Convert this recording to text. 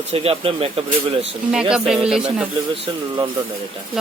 হচ্ছে কি আপনার makeup revolution. Makeup Revolution। Makeup revolution লন্ডনের এটা।